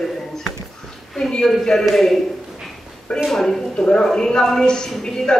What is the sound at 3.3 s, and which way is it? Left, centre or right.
Speech, centre.